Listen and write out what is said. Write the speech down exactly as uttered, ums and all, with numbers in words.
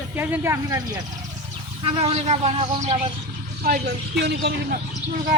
কেজেন্টে আপনারা নিয়ে আসেন। আমরা অনেক আবার এখন আবার কি উনি কমিশন না। মনে।